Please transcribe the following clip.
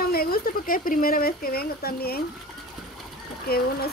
Me gusta porque es primera vez que vengo también. Porque uno